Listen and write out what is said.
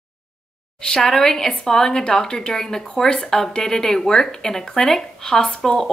Shadowing is following a doctor during the course of day-to-day work in a clinic, hospital,